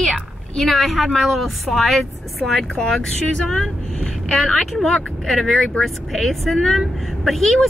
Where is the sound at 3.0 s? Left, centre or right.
Left.